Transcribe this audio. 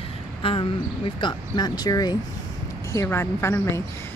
We've got Mount Durie here right in front of me.